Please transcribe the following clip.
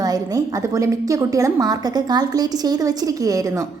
ആയിരുന്നേ. അതുപോലെ മിക്ക കുട്ടികളും മാർക്കൊക്കെ കാൽക്കുലേറ്റ് ചെയ്ത് വെച്ചിരിക്കുകയായിരുന്നു.